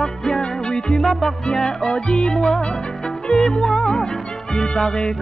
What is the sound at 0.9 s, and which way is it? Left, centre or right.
Music, centre.